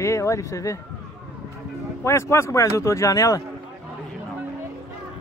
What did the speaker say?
Olha pra você ver. Conhece quase que o Brasil todo de janela. Original.